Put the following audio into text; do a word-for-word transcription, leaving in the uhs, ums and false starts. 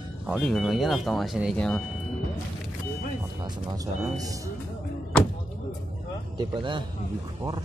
Olib yurmagan avtomashina ekan. Orqasini ochamiz. Tepada lyuk bor.